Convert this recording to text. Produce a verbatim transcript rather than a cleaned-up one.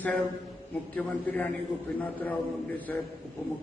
साहेब मुख्यमंत्री आणि गोपीनाथराव मुंडे साहेब उपमुख्यमंत्री.